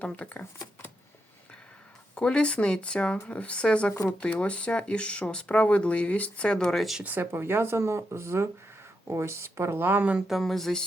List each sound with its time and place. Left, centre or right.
0.0 s speech: centre
2.1 s speech: centre
7.0 s speech: right
10.2 s speech: centre